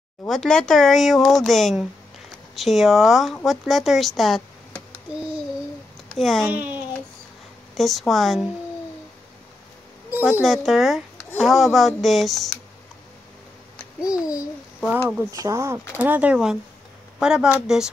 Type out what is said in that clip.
What letter are you holding? Gio, what letter is that? D. Yan. S. This one. What letter? How about this? B. Wow, good job. Another one. What about this?